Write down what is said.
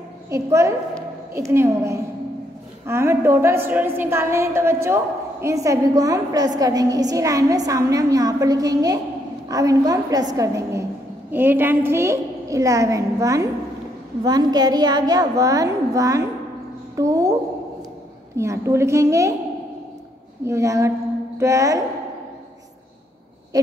Equal इतने हो गए। हमें टोटल स्टूडेंट्स निकालने हैं तो बच्चों इन सभी को हम प्लस कर देंगे। इसी लाइन में सामने हम यहाँ पर लिखेंगे, अब इनको हम प्लस कर देंगे। 8 and 3 11, 1 1 carry आ गया, 1 1 2, तो यहाँ 2 लिखेंगे, ये हो जाएगा 12।